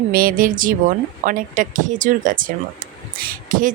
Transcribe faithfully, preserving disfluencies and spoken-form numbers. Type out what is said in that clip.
মেয়েদের জীবন অনেকটা খেজুর গাছের মতো।